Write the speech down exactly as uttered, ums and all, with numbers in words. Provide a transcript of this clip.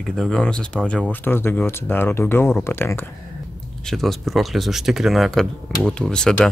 Taigi daugiau nusispaudžia vožtuvas, daugiau atsidaro, daugiau oro patenka. Šitos spyruoklės užtikrina, kad būtų visada.